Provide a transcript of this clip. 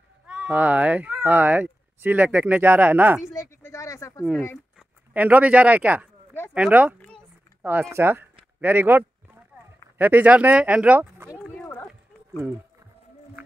Hi, hi. Sea lake देखने जा रहा है ना? Sea lake देखने जा रहा है sir, first time. Andrew भी जा रहा है क्या? Yes. Andrew? अच्छा, very good. Happy journey, Andrew. Thank you.